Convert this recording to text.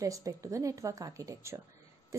respect to the network architecture.